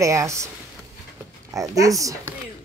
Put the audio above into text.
Ass. These.